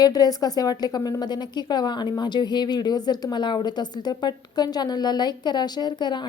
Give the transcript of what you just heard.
हे ड्रेस कसे वाटले कमेंटमध्ये नक्की कळवा आणि माझे हे व्हिडिओ जर तुम्हाला आवडत असतील तर पटकन चॅनलला लाईक करा, शेअर करा.